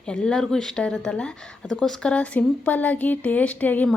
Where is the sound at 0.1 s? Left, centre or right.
Centre.